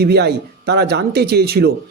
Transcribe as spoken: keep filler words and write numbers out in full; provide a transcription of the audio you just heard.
CBI. তারা জানতে চেয়েছিল।